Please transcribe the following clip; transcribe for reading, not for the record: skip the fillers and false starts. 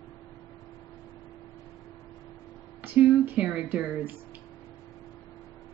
Two characters.